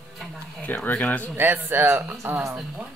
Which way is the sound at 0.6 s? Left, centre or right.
Left.